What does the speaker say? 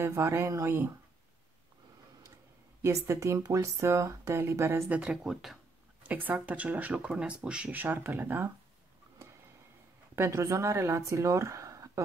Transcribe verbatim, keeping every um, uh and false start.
Va reînnoi. Este timpul să te eliberezi de trecut. Exact același lucru ne-a spus și șarpele, da? Pentru zona relațiilor,